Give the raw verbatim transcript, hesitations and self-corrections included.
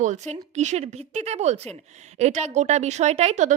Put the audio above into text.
বলছেন, কিসের ভিত্তিতে বলছেন, এটা গোটা বিষয়টাই তদন্ত।